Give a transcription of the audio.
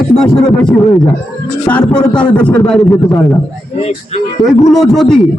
এক মাসেরও বেশি হয়ে যায়, তারপরে তারা দেশের বাইরে যেতে পারে না। এগুলো যদি